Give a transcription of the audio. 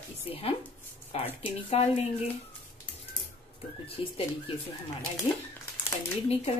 इसे हम काट के निकाल लेंगे। तो कुछ इस तरीके से हमारा ये पनीर निकल।